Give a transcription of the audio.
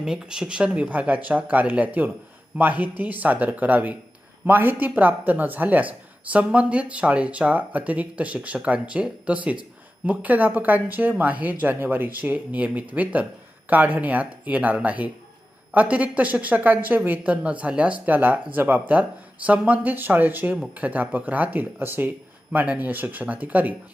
शिक्षण विभागाच्या कार्यालयात येऊन माहिती सादर करावी. माहिती प्राप्त न झाल्यास संबंधित शाळेच्या अतिरिक्त शिक्षकांचे तसेच मुख्याध्यापकांचे माहे जानेवारीचे नियमित वेतन काढण्यात येणार नाही. अतिरिक्त शिक्षकांचे वेतन न झाल्यास त्याला जबाबदार संबंधित शाळेचे मुख्याध्यापक राहतील, असे माननीय शिक्षणाधिकारी.